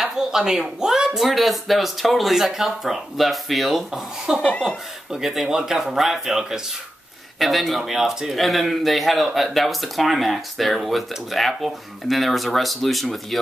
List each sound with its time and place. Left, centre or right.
0.0 s speech: centre
4.4 s speech: centre
5.1 s speech: centre